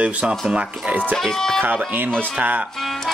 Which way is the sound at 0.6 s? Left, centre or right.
Right.